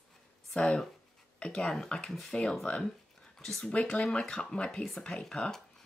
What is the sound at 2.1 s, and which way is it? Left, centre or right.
Speech, centre.